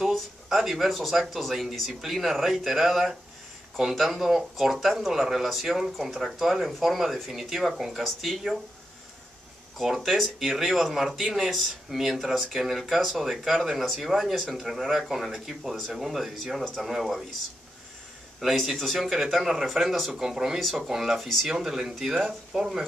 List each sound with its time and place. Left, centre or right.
0.0 s speech: centre
9.8 s speech: centre
18.4 s speech: centre
21.5 s speech: centre